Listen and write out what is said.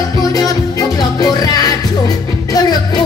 Konyat, a blakorácsok, örök.